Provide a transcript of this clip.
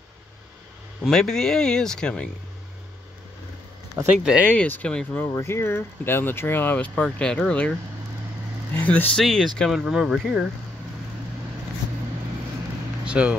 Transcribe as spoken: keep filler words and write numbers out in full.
Well, maybe the A is coming. I think the A is coming from over here, down the trail I was parked at earlier. And the C is coming from over here. So,